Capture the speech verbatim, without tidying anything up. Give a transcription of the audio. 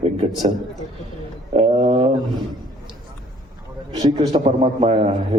Venkat sir. ಆ, ಶ್ರೀಕೃಷ್ಣ ಪರಮಾತ್ಮ.